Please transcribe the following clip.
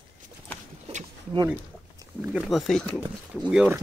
Money. Mierda has hecho? Weón.